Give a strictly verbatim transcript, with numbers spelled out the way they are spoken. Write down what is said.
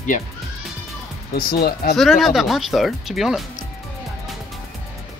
Yeah. So they don't have that much though, to be honest.